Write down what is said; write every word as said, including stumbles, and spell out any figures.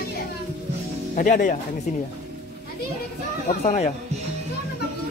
Tadi ada ya yang di sini ya? Tadi udah ke sana. Oh, ke sana ya?